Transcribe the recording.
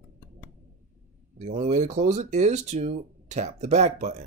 The only way to close it is to tap the back button.